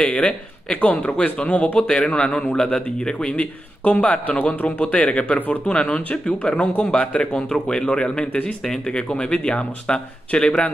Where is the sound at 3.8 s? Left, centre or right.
Left.